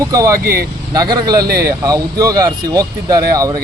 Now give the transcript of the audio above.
ಪ್ರಮುಖವಾಗಿ ನಗರಗಳಲ್ಲಿ ಆ ಉದ್ಯೋಗ ಅರಸಿ ಹೋಗ್ತಿದ್ದಾರೆ. ಅವರಿಗೆ.